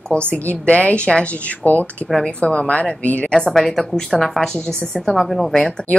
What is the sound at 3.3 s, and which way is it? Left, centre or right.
Speech, centre.